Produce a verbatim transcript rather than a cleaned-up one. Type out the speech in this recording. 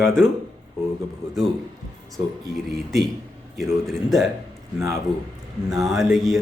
ಆದರೂ ಹೋಗಬಹುದು. ಸೊ ಈ ರೀತಿ ಇರೋದರಿಂದ ನಾವು ನಾಲಿಗೆಯ.